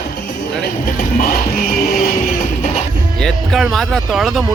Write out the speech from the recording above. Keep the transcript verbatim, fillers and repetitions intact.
ನೋಡಿ, ಎತ್ಗಳು ಮಾತ್ರ ತೊಳೆದು.